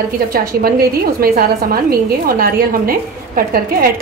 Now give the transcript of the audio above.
की जब चाशनी बन गई थी उसमें सारा सामान मींगे और नारियल हमने कट करके ऐड।